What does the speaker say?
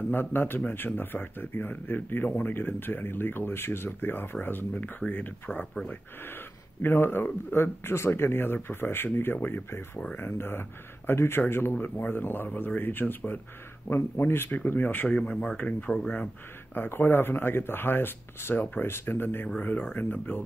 Not to mention the fact that, you know, you don't want to get into any legal issues if the offer hasn't been created properly. You know, just like any other profession, you get what you pay for. And I do charge a little bit more than a lot of other agents, but when you speak with me, I'll show you my marketing program. Quite often, I get the highest sale price in the neighborhood or in the building.